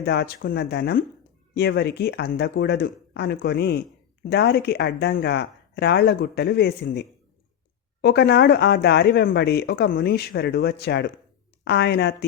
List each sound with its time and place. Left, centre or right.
0.0 s speech: left